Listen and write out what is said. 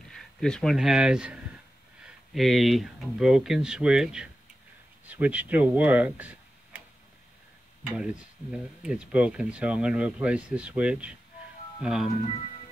This one has a broken switch. Switch still works, but it's broken, so I'm going to replace the switch.